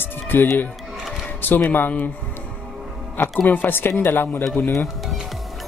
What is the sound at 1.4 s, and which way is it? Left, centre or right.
Speech, left.